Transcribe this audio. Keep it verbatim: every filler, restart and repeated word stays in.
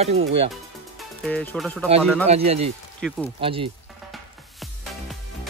Starting हो गया। ते छोटा छोटा फल है ना? हाँ जी हाँ जी। चीकू। हाँ जी।